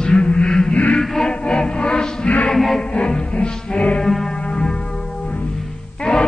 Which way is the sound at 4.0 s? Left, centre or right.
Centre.